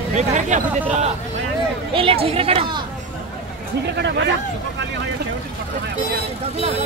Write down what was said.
घर के अभी देतरा। ए ले ठीक रे कड़ा। ठीक रे कड़ा बाजा।